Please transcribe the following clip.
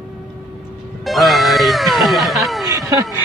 Hi!